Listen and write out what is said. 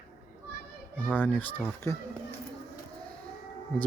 Гарні вставки.